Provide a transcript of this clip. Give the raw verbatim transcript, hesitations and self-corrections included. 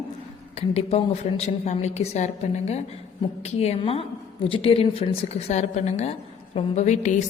கண்டிப்பாக உங்கள் friends and ஃபேமிலிக்கு ஷேர் பண்ணுங்கள். முக்கியமாக வெஜிடேரியன் ஃப்ரெண்ட்ஸுக்கு ஷேர் பண்ணுங்கள். ரொம்பவே டேஸ்ட்.